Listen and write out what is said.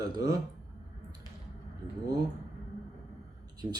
샐러드, 그리고 김치.